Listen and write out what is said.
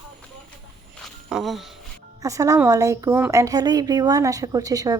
আসসালামু আলাইকুম and hello everyone, আশা করছি সবাই।